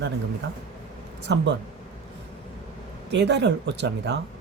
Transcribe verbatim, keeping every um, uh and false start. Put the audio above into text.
겁니다. 삼 번 깨달을 오자입니다.